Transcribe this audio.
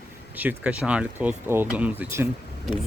Çift kaşarlı tost olduğumuz için uzun.